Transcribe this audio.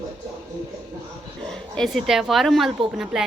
ಎಸಿತೆ farm ಅಲ್ಲಿ ಪೋಪುನ plan.